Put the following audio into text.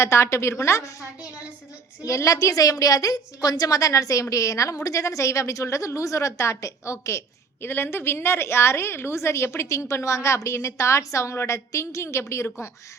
Thought எப்படி இருக்கும்னா, எல்லாத்தையும் செய்ய முடியாது, கொஞ்சமாக தான் என்னால் செய்ய முடியும், என்னால் முடிஞ்சதை நான் செய்வேன் அப்படின்னு சொல்கிறது லூசரோட தாட்டு. ஓகே, இதுலேருந்து வின்னர் யார், லூசர் எப்படி திங்க் பண்ணுவாங்க அப்படின்னு தாட்ஸ், அவங்களோட திங்கிங் எப்படி இருக்கும்.